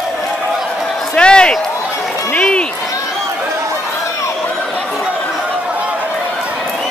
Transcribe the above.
Safe. Knee.